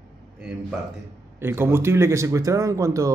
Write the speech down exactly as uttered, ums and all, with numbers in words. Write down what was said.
En parte. ¿El combustible que secuestraron cuánto?